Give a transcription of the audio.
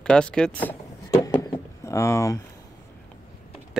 Gaskets.